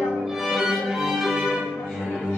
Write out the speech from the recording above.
(no speech)